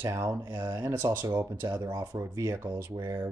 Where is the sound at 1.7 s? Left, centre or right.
Right.